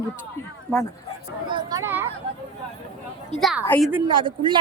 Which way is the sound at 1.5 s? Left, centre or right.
Centre.